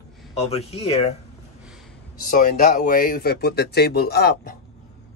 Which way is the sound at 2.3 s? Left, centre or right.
Left.